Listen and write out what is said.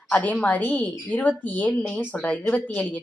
அதே மாதிரி 27லையும் சொல்றாரு. 27.